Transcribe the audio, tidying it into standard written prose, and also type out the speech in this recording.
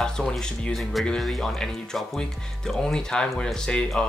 That's the one you should be using regularly on any drop week. The only time where, say,